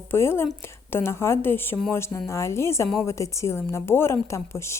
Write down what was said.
Купили, то нагадую, що можна на Алі замовити цілим набором, там по